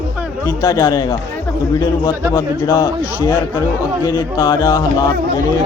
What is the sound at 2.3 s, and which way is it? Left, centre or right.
A man's voice, centre.